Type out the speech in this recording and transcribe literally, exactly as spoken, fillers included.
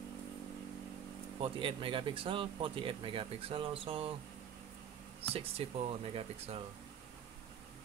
forty-eight megapixel, forty-eight megapixel also, sixty-four megapixel.